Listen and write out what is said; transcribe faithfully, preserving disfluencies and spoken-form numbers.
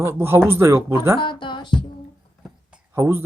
Bu havuz da yok burada. Arkadaş yok. Havuz da